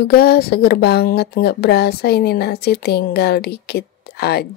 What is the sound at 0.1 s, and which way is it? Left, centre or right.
Speech, left.